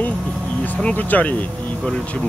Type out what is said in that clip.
이 3구짜리 이거를 지금.